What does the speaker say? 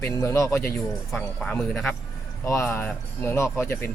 เป็นเมืองนอกก็จะอยู่ฝั่งขวามือนะครับ เพราะว่าเมืองนอกเขาจะเป็น